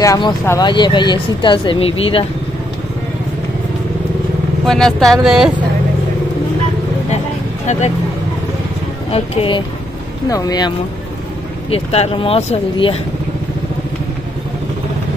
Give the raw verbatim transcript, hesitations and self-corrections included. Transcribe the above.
Llegamos a Valle Bellecitas de mi vida. Buenas tardes. Ok. No, mi amor. Y está hermoso el día.